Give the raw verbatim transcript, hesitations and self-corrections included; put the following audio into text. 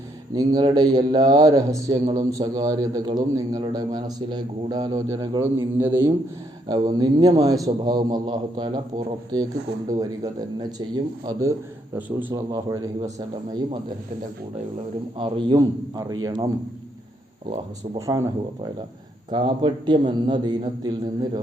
നിങ്ങളുടെ എല്ലാ രഹസ്യങ്ങളും സ്വകാര്യതകളും നിങ്ങളുടെ മനസ്സിലെ ഗൂഢാലോചനകളും നിന്ദ്യതയും നിന്ദ്യമായ സ്വഭാവം അള്ളാഹു തആല പുറത്തേക്ക് കൊണ്ടുവരിക തന്നെ ചെയ്യും. അത് റസൂൽ സല്ലല്ലാഹു അലൈഹി വസല്ലമയും അദ്ദേഹത്തിന്റെ കൂടെയുള്ളവരും അറിയും, അറിയണം. അള്ളാഹു സുബ്ഹാനഹു വതആല കാപട്യമെന്ന ദീനത്തിൽ നിന്ന്.